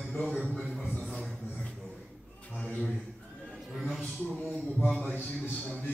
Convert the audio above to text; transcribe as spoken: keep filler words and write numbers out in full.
Kidonge, kumbe nilikuwa sina sababu ya kumeza kidonge. Haleluya. Kwa hiyo namshukuru Mungu kwamba ishirini ishirini na mbili.